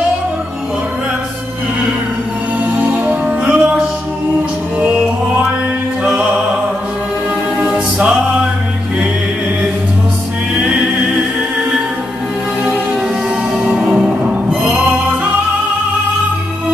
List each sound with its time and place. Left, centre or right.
2.8 s music: right
6.0 s music: centre
7.6 s music: centre
13.7 s music: centre